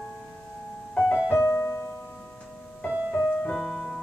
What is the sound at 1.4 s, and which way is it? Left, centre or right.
Piano, left.